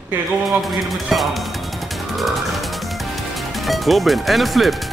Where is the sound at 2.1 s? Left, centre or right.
Centre.